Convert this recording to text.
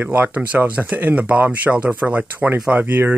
Locked themselves in the bomb shelter for like 25 years.